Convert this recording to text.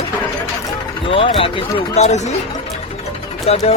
જો રાકેશને ઉતારે છે, ઉતાર.